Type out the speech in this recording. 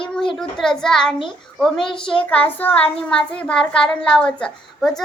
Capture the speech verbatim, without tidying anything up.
Hate उतरच आणि ओमे शे कासव आणि मासळी बाहेर काढून लावायचं. पच.